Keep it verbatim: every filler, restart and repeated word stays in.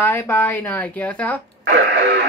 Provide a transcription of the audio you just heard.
Bye bye night, Q S L.